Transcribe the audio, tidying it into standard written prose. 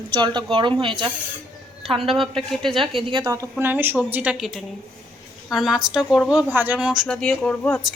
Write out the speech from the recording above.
জলটা গরম হয়ে যাক, ঠান্ডা ভাবটা কেটে যাক, এদিকে ততক্ষণে আমি সবজিটা কেটে নিই। আর মাছটা করব ভাজা মশলা দিয়ে করব আজকে।